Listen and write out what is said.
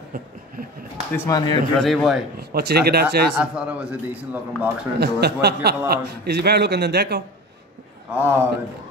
This man here, Pretty boy. What do you think of that, Jason? I thought I was a decent looking boxer until this boy came along. Is he better looking than Deco? Oh,